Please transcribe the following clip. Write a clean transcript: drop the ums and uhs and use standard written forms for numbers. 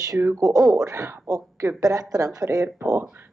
20 år och berätta den för er på.